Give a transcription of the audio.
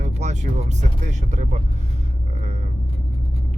Оплачує вам все те, що треба.